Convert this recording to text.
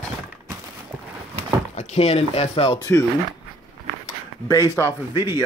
A Canon SL2 based off a video.